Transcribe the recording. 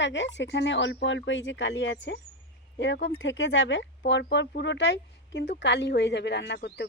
আগে সেখানে অল্প অল্প এই যে কালি আছে, এরকম থেকে যাবে, পরপর পুরোটাই কিন্তু কালি হয়ে যাবে রান্না করতে।